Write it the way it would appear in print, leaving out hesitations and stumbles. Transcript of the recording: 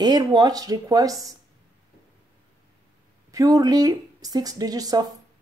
AirWatch requires purely 6 digits of